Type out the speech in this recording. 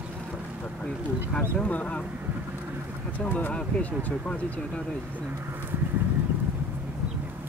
有尻川无效，尻川无效，继续揣看这只到底是啥。